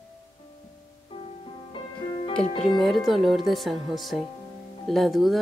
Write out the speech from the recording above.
El primer dolor de San José, la duda.